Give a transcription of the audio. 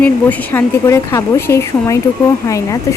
বসে শান্তি করে খাবো সেই সময়টুকুও হয় না। তো।